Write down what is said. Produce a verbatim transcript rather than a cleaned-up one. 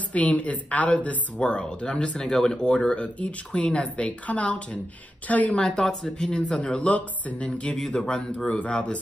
Theme is out of this world, and I'm just gonna go in order of each queen as they come out and tell you my thoughts and opinions on their looks, and then give you the run through of how this